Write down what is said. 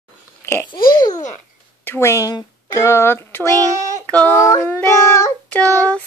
Okay. Sing. Twinkle, twinkle, little